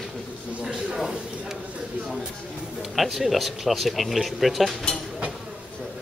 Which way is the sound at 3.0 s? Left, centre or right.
Centre.